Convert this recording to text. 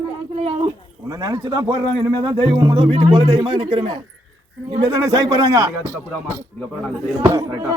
உன்னை நினைச்சுதான் போடுறாங்க. இனிமே தான் தெய்வம் உங்களோட வீட்டு குல தெய்வமா நிக்கிறமே. இனிமே தானே செய்ய போறாங்க. தப்புதாம்மா. இதுக்கப்புறம் நாங்க செய்யறோம் கரெக்டா.